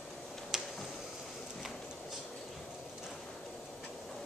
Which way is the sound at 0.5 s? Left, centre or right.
Centre.